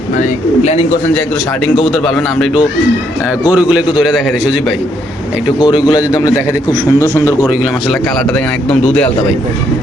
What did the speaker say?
মানে প্ল্যানিং করছেন যে একটু শার্টিং কবুতর পালবেন, আমরা একটু গরুগুলো একটু ধরে দেখা দিই। সজীব ভাই, একটু গরুগুলো যদি আমরা দেখা দিই, খুব সুন্দর সুন্দর গরুগুলো মাশাআল্লাহ, কালারটা দেখেন একদম দুধে আলতা ভাই।